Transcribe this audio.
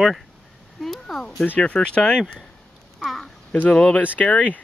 No. This is your first time? Yeah. Is it a little bit scary?